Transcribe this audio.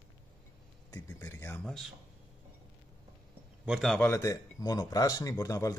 Την πιπεριά μας. Μπορείτε να βάλετε μόνο πράσινη, μπορείτε να βάλετε.